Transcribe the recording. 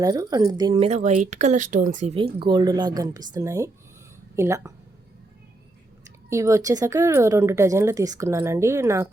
And దీని మీద white colour stones, ఇవి గోల్డ్ లాగా కనిపిస్తున్నాయి. ఇలా ఇవి వచ్చేసాక 2 డజన్లు తీసుకున్నానండి. నాకు.